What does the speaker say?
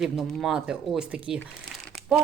Потрібно мати ось такі.